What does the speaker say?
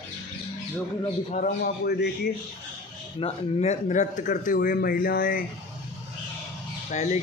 जो कि मैं दिखा रहा हूँ आपको। ये देखिए नृत्य करते हुए महिलाएं पहले।